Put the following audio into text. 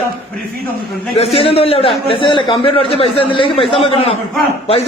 രസീതൊന്നുമില്ല ഇവിടെ, രസീതല്ല. കമ്പ്യൂട്ടർ അടിച്ച് പൈസ തന്നില്ലെങ്കിൽ പൈസ നമുക്ക് കിട്ടണം. പൈസ.